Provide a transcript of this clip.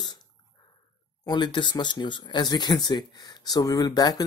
Only this much news, as we can say. So we will back.